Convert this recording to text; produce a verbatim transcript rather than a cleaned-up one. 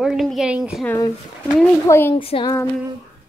We're gonna be getting some, we're gonna be playing some.